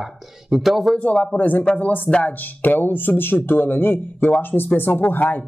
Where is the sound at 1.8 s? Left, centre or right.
Left.